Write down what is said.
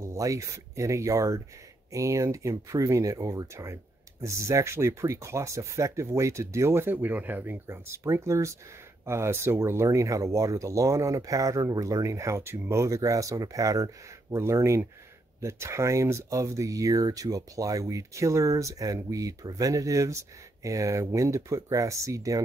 Life in a yard and improving it over time. This is actually a pretty cost-effective way to deal with it. We don't have inground sprinklers, so we're learning how to water the lawn on a pattern. We're learning how to mow the grass on a pattern. We're learning the times of the year to apply weed killers and weed preventatives and when to put grass seed down.